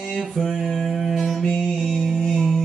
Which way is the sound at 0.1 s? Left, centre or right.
Centre.